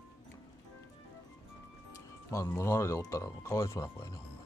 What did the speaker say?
まあ、野良でおったらかわいそうな子やね、ほんまに。